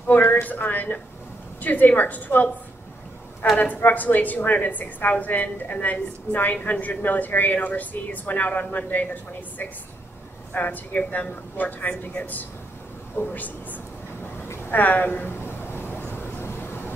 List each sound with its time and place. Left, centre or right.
0.1 s a woman's voice: left
3.5 s a woman's voice: left
10.5 s a woman's voice: left
14.7 s a sound: left